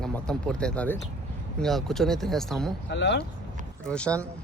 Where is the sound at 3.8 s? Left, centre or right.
Centre.